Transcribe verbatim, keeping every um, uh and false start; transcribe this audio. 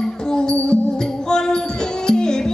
ครู คนที่